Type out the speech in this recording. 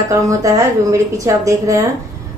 काम होता है, जो मेरे पीछे आप देख रहे हैं।